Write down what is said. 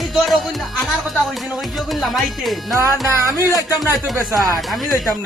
তোর ওগুন আনার কথা কইছি না, কইছি ওগুন লামাইতে। না, না, আমি যাইতাম না তো বেচাত, আমি যাইতাম না।